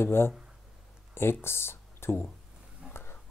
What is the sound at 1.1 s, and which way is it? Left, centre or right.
Speech, left.